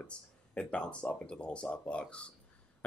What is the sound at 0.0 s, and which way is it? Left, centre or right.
Speech, left.